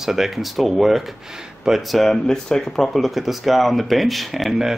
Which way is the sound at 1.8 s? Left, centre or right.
Centre.